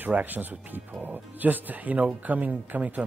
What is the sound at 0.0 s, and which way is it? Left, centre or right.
Speech, right.